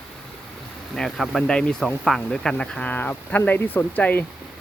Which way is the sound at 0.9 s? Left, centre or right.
Centre.